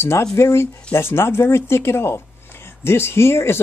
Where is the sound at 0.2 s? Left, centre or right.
Left.